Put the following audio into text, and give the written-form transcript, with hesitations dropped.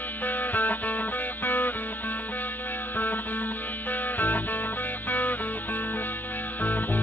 (no speech)